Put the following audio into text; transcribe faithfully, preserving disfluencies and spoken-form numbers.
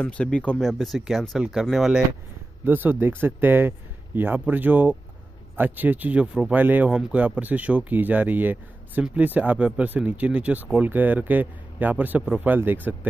हम सभी को हम यहाँ पर से कैंसिल करने वाले हैं। दोस्तों देख सकते हैं यहाँ पर जो अच्छी अच्छी जो प्रोफाइल है वो हमको यहाँ पर से शो की जा रही है। सिंपली से आप यहाँ पर से नीचे नीचे स्क्रॉल करके यहाँ पर से प्रोफाइल देख सकते हैं।